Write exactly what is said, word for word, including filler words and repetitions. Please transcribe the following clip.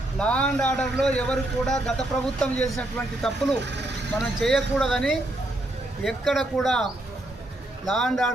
Law and ఆర్డర్లో ఎవరు కూడా గత ప్రభుత్వం చేసినటువంటి తప్పులు మనం చేయకూడదని ఎక్కడ కూడా law and order.